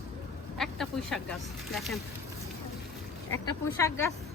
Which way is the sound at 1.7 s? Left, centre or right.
Centre.